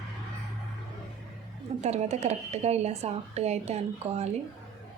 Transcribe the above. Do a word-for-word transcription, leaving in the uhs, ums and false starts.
తర్వాత కరెక్ట్గా ఇలా సాఫ్ట్గా అయితే అనుకోవాలి.